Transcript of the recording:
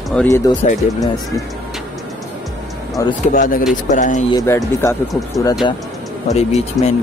और ये दो साइड टेबल हैं इसकी। और उसके बाद अगर इस पर आएँ, ये बेड भी काफ़ी खूबसूरत है और ये बीच में।